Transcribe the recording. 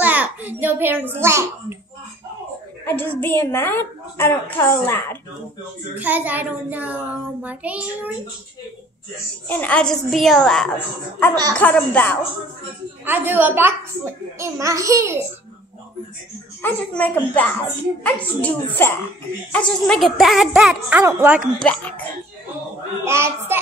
Loud. No parents loud. I just be mad. I don't call loud. 'Cause I don't know my parents. And I just be allowed. I don't cut a bow. I do a backflip in my head. I just make a bad. I just do fat. I just make it bad, bad. I don't like back. That's the